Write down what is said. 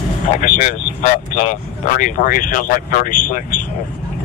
Like I said, it's about 30 degrees, feels like 36.